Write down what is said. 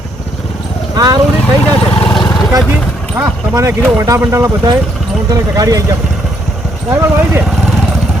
સારું નહીં થઈ જશે વિકાસજી. હા. તમારે કીધું ઓટા બંડાલા બધા મોન્ટલે ગાડી આવી ગયા. ડ્રાઈવર આવી છે.